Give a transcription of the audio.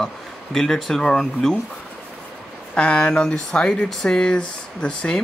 Gilded silver on blue, and on the side it says the same.